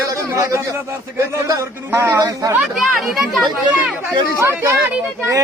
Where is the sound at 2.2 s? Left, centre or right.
Right.